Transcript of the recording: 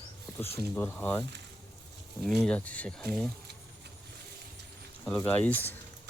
কত সুন্দর হয়, নিয়ে যাচ্ছি সেখানে। Hello guys.